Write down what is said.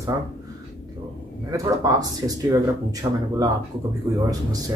साहब। तो मैंने थोड़ा पास्ट हिस्ट्री वगैरह पूछा, मैंने बोला आपको कभी कोई और समस्या?